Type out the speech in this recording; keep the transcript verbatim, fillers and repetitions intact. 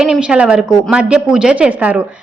నిమిషాల వరకు మధ్య పూజ చేస్తారు.